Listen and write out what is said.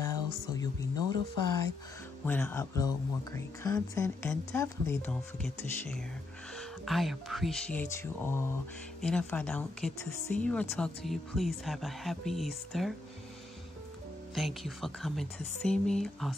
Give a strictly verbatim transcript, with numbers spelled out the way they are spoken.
So you'll be notified when I upload more great content, and definitely don't forget to share. I appreciate you all, and if I don't get to see you or talk to you, please have a happy Easter. Thank you for coming to see me. I'll